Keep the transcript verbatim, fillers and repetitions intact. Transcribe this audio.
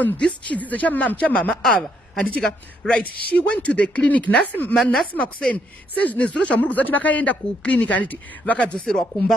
This chidzidzo chamama ava, handitika? Right, she went to the clinic nhasi nhasi makuseni, nezuro zvamuri kuziva kuti vakaenda kuclinic, handiti? Vakadzoserwa kumba.